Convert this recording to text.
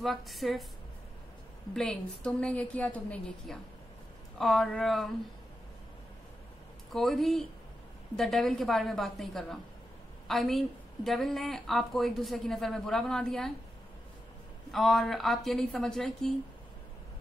वक्त सिर्फ ब्लेम्स, तुमने ये किया, तुमने ये किया, और कोई भी the devil के बारे में बात नहीं कर रहा। I mean, devil ने आपको एक दूसरे की नजर में बुरा बना दिया है और आप ये नहीं समझ रहे कि।